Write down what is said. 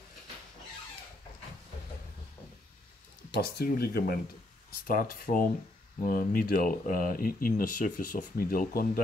Posterior ligament start from medial inner surface of medial condyle.